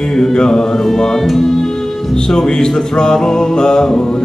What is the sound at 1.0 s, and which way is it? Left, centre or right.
Speech, centre.